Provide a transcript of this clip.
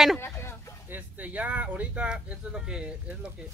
Bueno. Ya ahorita esto es lo que.